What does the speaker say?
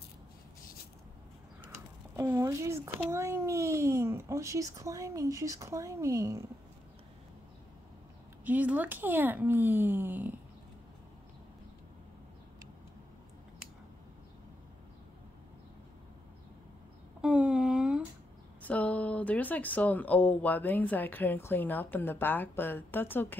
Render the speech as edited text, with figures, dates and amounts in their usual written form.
Oh, she's climbing. Oh, she's climbing. She's climbing. She's looking at me. Oh. So there's like some old webbings I couldn't clean up in the back, but that's okay.